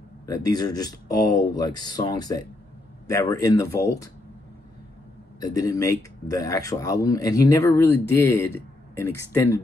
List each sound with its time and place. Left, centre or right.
0.3 s speech: centre
5.4 s speech: centre